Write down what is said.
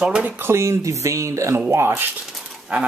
Already cleaned, deveined, and washed, and